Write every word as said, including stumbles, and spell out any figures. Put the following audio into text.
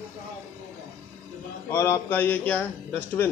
और आपका ये क्या है? डस्टबिन।